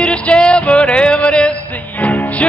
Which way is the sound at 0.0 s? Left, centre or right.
Centre.